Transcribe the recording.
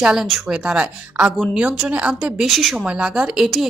Challenge হয়ে দাঁড়ায়। আগুন নিয়ন্ত্রণে আনতে বেশি সময় লাগার এটি।